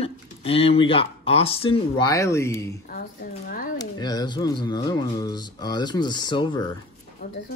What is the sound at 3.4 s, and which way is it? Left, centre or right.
Speech, left.